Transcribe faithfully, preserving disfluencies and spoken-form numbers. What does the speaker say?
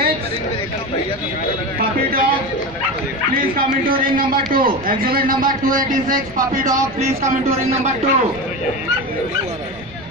Puppy dog, please come into ring number two. Exhibit number two eighty-six, puppy dog, please come into ring number two.